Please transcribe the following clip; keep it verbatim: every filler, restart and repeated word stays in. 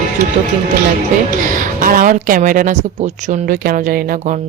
জুতো কিনতে লাগবে। আর আমার ক্যামেরা না আজকে প্রচণ্ড কেন জানি না গন্ড।